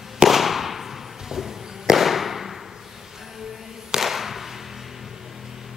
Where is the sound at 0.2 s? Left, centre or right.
Centre.